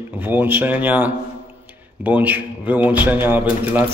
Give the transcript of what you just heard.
Włączenia bądź wyłączenia wentylacji.